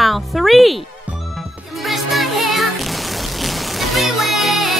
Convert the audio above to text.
Round 3. Brush my hair everywhere.